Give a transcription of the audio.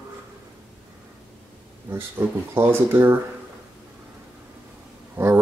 Nice open closet there. All